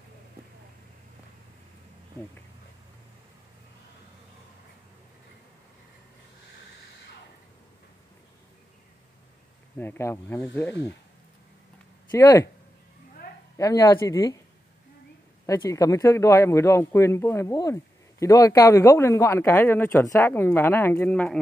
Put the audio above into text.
Này cao khoảng 2,5 mét nhỉ. Chị ơi, em nhờ chị tí. Đây chị cầm cái thước đo, em vừa đo quên bố này bố này. Chị đo cao từ gốc lên ngọn cái cho nó chuẩn xác, mình bán hàng trên mạng.